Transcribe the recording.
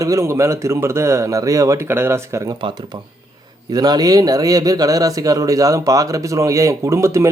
உங்கள் மேலே திரும்புறத நிறைய வாட்டி கடகராசிக்காரங்க பார்த்துருப்பாங்க. இதனாலேயே நிறைய பேர் கடகராசிக்காரருடைய ஜாதகம் பார்க்குறப்ப சொல்லுவாங்க, ஏன் என் குடும்பத்து மேலே.